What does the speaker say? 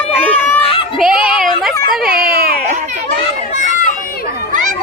आणि भेळ, मस्त भेळ.